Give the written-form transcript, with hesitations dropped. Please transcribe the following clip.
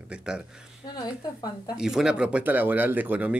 estar. No, no, esto es fantástico. Y fue una propuesta laboral de económica.